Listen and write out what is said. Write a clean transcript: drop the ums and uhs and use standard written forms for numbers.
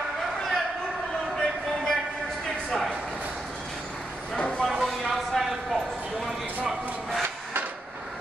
Remember that loop a little bit going back to your stick side. Remember, we want to go to the outside of the post. You don't want to get caught coming back.